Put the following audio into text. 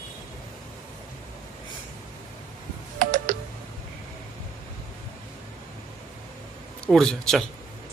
उड़ जा चल।